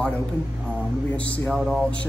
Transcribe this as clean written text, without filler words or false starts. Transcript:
Wide open. It'll be interesting to see how it all shakes.